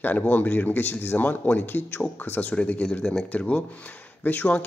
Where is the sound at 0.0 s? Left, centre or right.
Left.